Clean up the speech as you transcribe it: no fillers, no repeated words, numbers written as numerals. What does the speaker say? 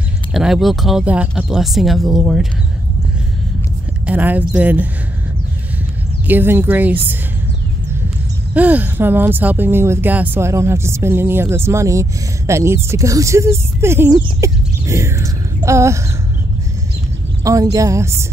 And I will call that a blessing of the Lord. And I've been given grace. My mom's helping me with gas so I don't have to spend any of this money that needs to go to this thing on gas.